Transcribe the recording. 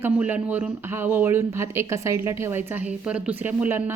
एका मुलांवरून हा ववळून भात एका साईडला ठेवायचा आहे. परत दुसऱ्या मुलांना.